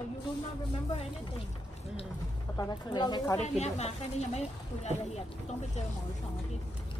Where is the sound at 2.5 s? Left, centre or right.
Centre.